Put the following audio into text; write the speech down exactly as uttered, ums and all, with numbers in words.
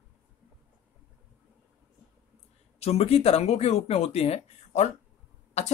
चुंबकीय तरंगों के रूप में होती हैं। और अच्छा।